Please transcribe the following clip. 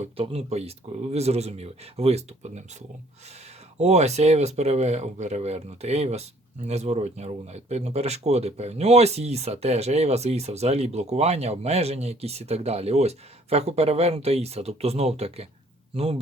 Тобто, ну, поїздку, ви зрозуміли, виступ, одним словом. Ось Ейвас перевернутий, Ейвас незворотня руна, відповідно, перешкоди певні. Ось Іса теж, Ейвас, Іса, взагалі блокування, обмеження якісь і так далі. Ось, Феху перевернута Іса, тобто знов таки, ну,